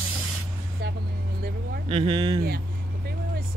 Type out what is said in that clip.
Definitely Livermore. Yeah, the freeway was.